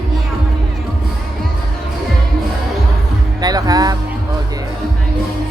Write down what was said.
ได้แล้วครับ โอเค